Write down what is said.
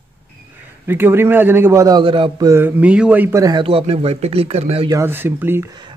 Recovery में आ जाने के बाद अगर आप MIUI पर है तो आपने वाइप पे क्लिक करना है और यहाँ से सिंपली।